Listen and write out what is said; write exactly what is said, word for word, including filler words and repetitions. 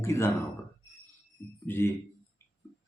मुकी जनावर जी.